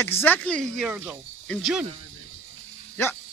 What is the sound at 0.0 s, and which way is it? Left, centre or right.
Speech, centre.